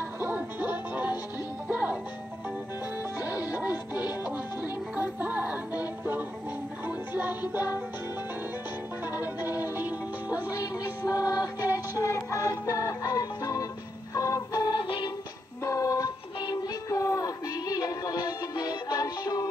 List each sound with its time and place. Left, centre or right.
0.2 s music: right
3.2 s music: centre
9.0 s music: right
11.1 s music: left
14.8 s music: left
15.6 s music: left